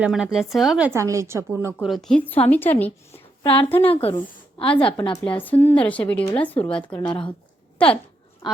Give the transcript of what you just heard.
मनातल्या सगळ्या चांगल्या इच्छा पूर्ण करत हीच स्वामीचरणी प्रार्थना करून आज आपण आपल्या सुंदर अशा व्हिडिओला सुरुवात करणार आहोत. तर.